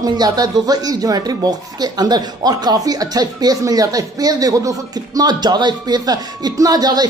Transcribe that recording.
मिल जाता है दोस्तों इस ज्योमेट्री बॉक्स के अंदर, और काफी अच्छा स्पेस मिल जाता है। स्पेस देखो दोस्तों कितना ज्यादा स्पेस है, इतना ज्यादा।